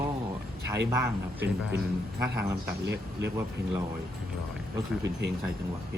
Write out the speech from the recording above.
ก็ใช้บ้างครับเป็นถ้าทางลำตัดเรียกว่าเพลงลอย เพลงลอย ก็คือเป็นเพลงใส่จังหวะเพลง